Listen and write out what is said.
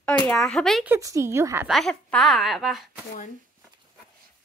Oh yeah, how many kids do you have? I have 5. 1.